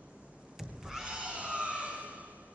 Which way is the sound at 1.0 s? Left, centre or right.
Right.